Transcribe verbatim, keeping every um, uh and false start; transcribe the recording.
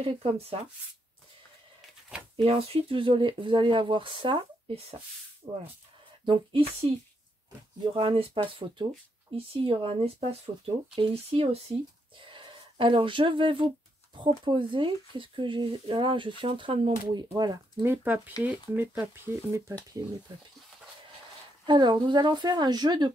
Comme ça. Et ensuite, vous allez, vous allez avoir ça et ça. Voilà. Donc ici, il y aura un espace photo. Ici, il y aura un espace photo. Et ici aussi. Alors, je vais vous proposer... Qu'est-ce que j'ai... Là, je suis en train de m'embrouiller. Voilà. Mes papiers, mes papiers, mes papiers, mes papiers. Alors, nous allons faire un jeu de